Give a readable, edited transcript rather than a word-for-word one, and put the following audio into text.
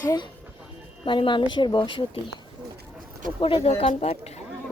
মানে মানুষের বসতি, উপরে দোকানপাট।